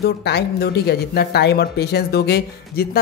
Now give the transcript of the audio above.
दो, टाइम दो, ठीक है। जितना टाइम और पेशेंस दोगे, जितना